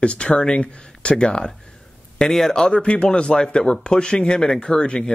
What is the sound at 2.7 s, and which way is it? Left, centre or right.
Speech, left.